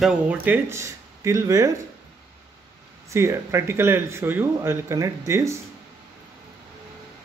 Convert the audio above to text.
The voltage till where? See, practically I will show you. I will connect this.